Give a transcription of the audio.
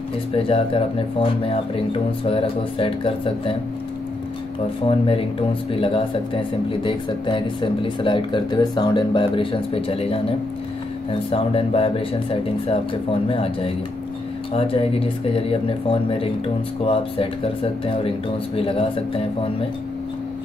इस पे जाकर अपने फ़ोन में आप रिंगटोन्स वगैरह को सेट कर सकते हैं और फ़ोन में रिंगटोन्स भी लगा सकते हैं। सिंपली देख सकते हैं कि सिंपली स्लाइड करते हुए sound and vibrations पे चले जाना है and sound and vibration setting से आपके फ़ोन में आ जाएगी, जिसके ज़रिए अपने फ़ोन में रिंगटोन्स को आप सेट कर सकते हैं और रिंगटोन्स भी लगा सकते हैं फ़ोन में।